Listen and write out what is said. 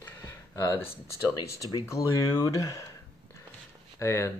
This still needs to be glued. And